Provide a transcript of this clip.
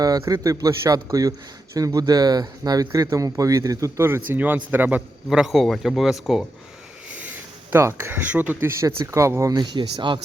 Закритою площадкою, чи він буде на відкритому повітрі. Тут теж ці нюанси треба враховувати обов'язково. Так, що тут іще цікавого в них є? А,